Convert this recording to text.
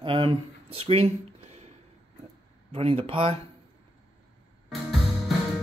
Screen, running the Pi.